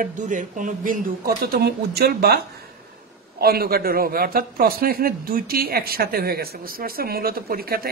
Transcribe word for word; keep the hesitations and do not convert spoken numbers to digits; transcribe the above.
দূরের কোনো বিন্দু কততম উজ্জ্বল বা অন্ধকার হবে। অর্থাৎ প্রশ্ন এখানে দুইটি একসাথে হয়ে গেছে, বুঝতে পারছো? মূলত পরীক্ষাতে।